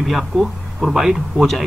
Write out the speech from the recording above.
भी आपको प्रोवाइड हो जाएगा।